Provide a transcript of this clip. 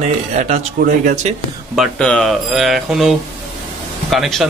Attach করে গেছে, but এখনো কানেকশন।